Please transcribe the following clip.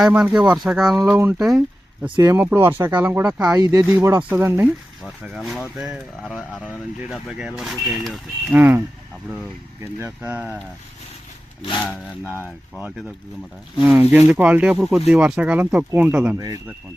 మనకి వర్షాకాలంలో ఉంటే సేమ్ అప్పుడు వర్షాకాలం కూడా కాయ ఇదే దిగుబడి వస్తుందండి. వర్షాకాలంలో అయితే 60 నుంచి 70 కాయల వరకు కేజీ అవుతాయి. అప్పుడు గింజ యొక్క నా క్వాలిటీ తగ్గుతుంది అన్నమాట. గింజ క్వాలిటీ అప్పుడు కొద్ది వర్షాకాలం తక్కువ ఉంటుందండి. రేటు తక్కువ ఉంటుంది.